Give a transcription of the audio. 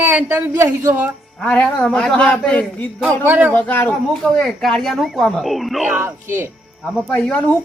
તમે બેસી જો હો. હા હેડો, અમે તો હા આજે આપણે ગીત ગાવાનું વગાડું. હું કહું એ કાળિયાનું શું કામ હે? આવશે. આમાં પછી ઈવાનું શું?